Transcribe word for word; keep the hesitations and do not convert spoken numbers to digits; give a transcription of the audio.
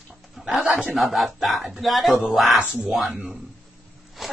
That was actually not that bad Yeah, for the last one.